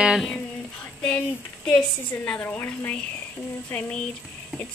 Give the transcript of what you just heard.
And then this is another one of my things I made. It's